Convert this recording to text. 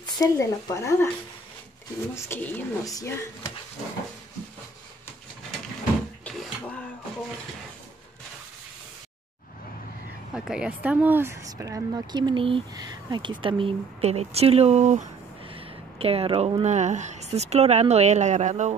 Es el de la parada. Tenemos que irnos ya. Aquí abajo. Acá ya estamos esperando a Kimani. Aquí está mi bebé chulo, que agarró una... Está explorando él, agarrando.